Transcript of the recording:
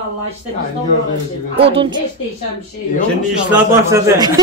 Allah işte biz de Yani gördüğünüz uğraşıyoruz. gibi. Odun. Hiç değişen bir şey yok. Şimdi işler başladı.